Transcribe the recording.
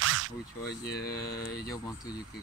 Úgyhogy így jobban tudjuk.